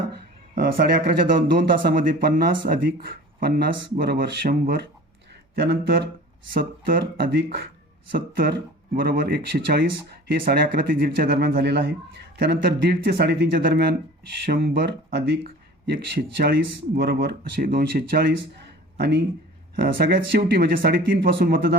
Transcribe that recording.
11:30च्या 2 तासामध्ये 50 अधिक 50 बरोबर 100. त्यानंतर 70 अधिक 70 बरोबर 140. हे 11:30 ते 1:30च्या दरम्यान झालेलं आहे. त्यानंतर 1:30 ते 3:30च्या दरम्यान 100 अधिक 140 बरोबर असे 240. आणि सगळ्यात शेवटी म्हणजे 3:30पासून मतदान.